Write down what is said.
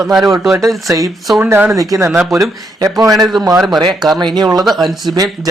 24 വോട്ടുമായിട്ട് safe സോണിലാണ് നിൽക്കുന്നത്. എന്നാൽ പോലും എപ്പോൾ വേണമെങ്കിലും ഇത് മാറി മറിയാം. കാരണം ഇനിയുള്ളത് അൻസിബയും